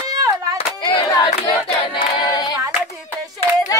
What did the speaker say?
Et la vie éternelle. Parle du péché.